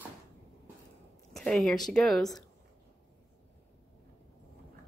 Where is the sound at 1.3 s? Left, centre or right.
Centre.